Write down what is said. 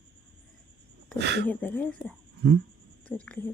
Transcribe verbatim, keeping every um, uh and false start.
তোর দেহে দেখা যাচ্ছে? হুম। তোর দেহে।